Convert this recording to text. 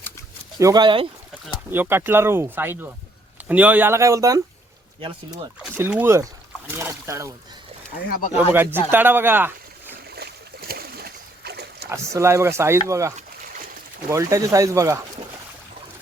यो काय आहे? यो कटला रू. साईज. आणि यो याला काय बोलतात? याला सिल्वर. सिल्वर. आणि याला जिताडा बोलतात. आणि हा बघा. यो बघा, जिताडा बघा, असला आहे बघा. साईज बघा, गोल्ट्याची साईज बघा.